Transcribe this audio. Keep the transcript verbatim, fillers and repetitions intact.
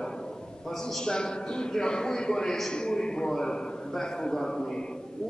Az Isten tudja újból és újból befogadni.